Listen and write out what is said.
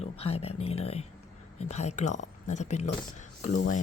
ดูพายแบบนี้เลย เป็นพายกรอบ น่าจะเป็นรสกล้วย